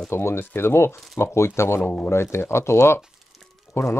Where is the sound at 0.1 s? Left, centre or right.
Left.